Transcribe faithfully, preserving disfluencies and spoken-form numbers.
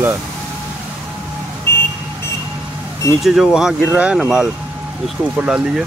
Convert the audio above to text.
नीचे जो वहाँ गिर रहा है ना माल, उसको ऊपर डाल दीजिए।